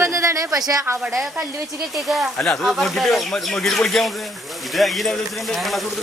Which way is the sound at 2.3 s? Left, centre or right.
Centre.